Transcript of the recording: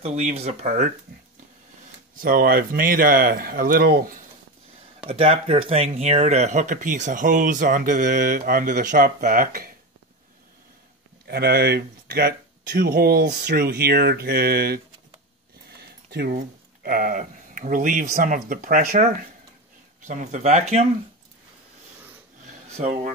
The leaves apart. So I've made a little adapter thing here to hook a piece of hose onto the ShopVac, and I've got two holes through here to relieve some of the pressure, some of the vacuum. So